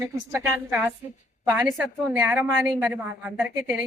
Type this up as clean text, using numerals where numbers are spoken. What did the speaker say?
పుస్తకాన్ని రాసి బానిసత్వం నేరమని మరి అందరికీ.